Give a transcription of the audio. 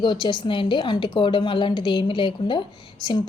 వచ్చేస్తున్నాయండి. అంటుకోవడం అలాంటిది ఏమీ లేకుండా సింపుల్.